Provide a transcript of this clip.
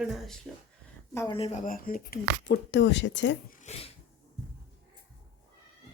না আসলো। বাবানের বাবা এখন একটু পড়তে বসেছে।